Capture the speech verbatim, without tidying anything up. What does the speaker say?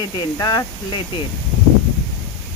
Ledin, dat ledin.